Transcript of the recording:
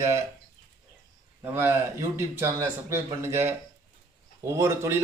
நம்ம யூடியூப் சேனலை சப்ஸ்கிரைப் பண்ணுங்கள். ஒவ்வொரு தொழில்.